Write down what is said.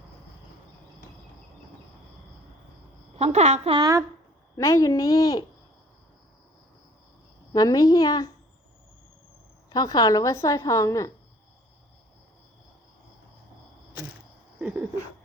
ทองขาวครับ แม่อยู่นี่ Mommy here. ทองขาวหรือว่าสร้อยทองน่ะ